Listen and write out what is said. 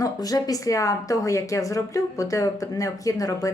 Ну, вже після того, як я зроблю, буде необхідно робити.